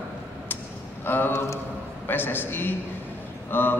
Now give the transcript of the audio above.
PSSI.